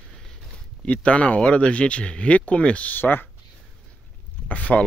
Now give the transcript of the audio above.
E tá na hora da gente recomeçar a falar.